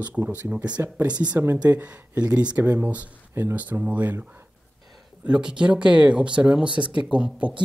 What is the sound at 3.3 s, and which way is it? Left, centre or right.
Speech, right.